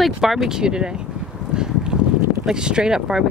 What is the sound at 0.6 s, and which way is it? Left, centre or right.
Speech, centre.